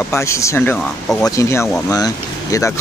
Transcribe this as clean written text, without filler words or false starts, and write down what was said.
巴西签证啊，包括今天我们也在。